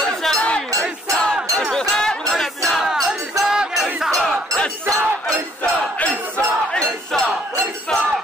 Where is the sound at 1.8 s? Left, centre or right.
Centre.